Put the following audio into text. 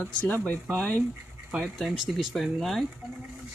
Sila by 5, 5 times degrees Fahrenheit.